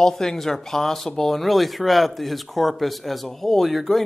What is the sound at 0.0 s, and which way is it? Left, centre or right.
Speech, centre.